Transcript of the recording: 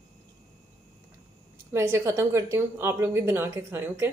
मैं इसे ख़त्म करती हूँ, आप लोग भी बना के खाएं। ओके।